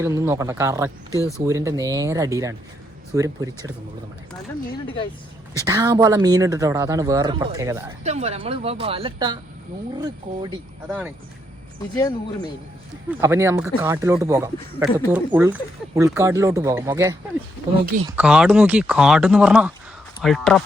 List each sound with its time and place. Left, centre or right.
0.0 s speech: centre
1.1 s speech: centre
1.5 s speech: centre
5.6 s speech: centre
10.8 s speech: centre
13.1 s speech: centre
18.2 s speech: centre